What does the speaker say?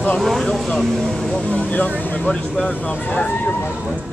Hilltop. Yep, my buddy Spasnov's there.